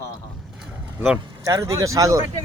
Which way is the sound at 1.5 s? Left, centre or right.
Right.